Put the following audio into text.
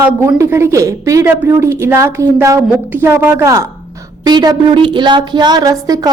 ಗುಂಡಿಗಳಿಗೆ PWD ಇಲಾಖೆಯಿಂದ ಮುಕ್ತಿ ಯಾವಾಗ? ಪಿಡಬ್ಲ್ಯೂಡಿ ಇಲಾಖೆಯ ರಸ್ತೆ.